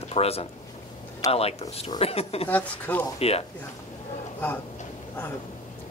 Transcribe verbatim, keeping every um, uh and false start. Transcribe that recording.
The present. I like those stories. That's cool. Yeah. Yeah. Uh, uh,